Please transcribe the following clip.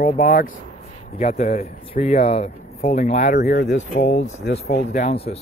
Box. You got the three folding ladder here. This folds down so it